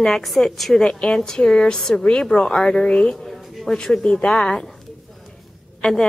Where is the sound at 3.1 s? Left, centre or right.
Centre.